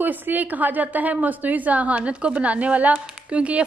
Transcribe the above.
इसलिए कहा जाता है मसनूई ज़हानत को बनाने वाला, क्योंकि ये।